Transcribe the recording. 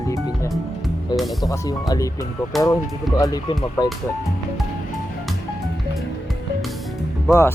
Alipin niya. So yun, ito kasi yung alipin ko. Pero hindi ko to alipin, mabait to. Boss.